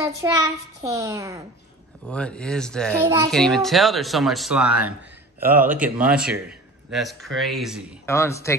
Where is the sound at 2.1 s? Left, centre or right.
Centre.